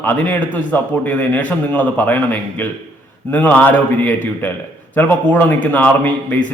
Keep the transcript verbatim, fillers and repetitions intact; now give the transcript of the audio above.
അതിനെ എടുത്ത് വെച്ച് സപ്പോർട്ട് ചെയ്തതിന് ശേഷം നിങ്ങളത് പറയണമെങ്കിൽ നിങ്ങൾ ആരോ പിരികേറ്റി വിട്ടല്ലേ. ചിലപ്പോൾ കൂടെ നിൽക്കുന്ന ആർമി ബേസിൽ.